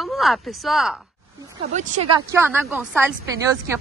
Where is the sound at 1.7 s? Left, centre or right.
Centre.